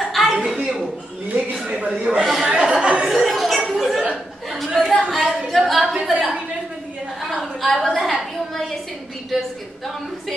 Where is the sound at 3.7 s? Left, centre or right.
Centre.